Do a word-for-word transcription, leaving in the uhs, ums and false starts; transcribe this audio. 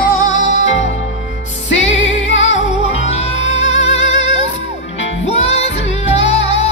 See, I was, was lost.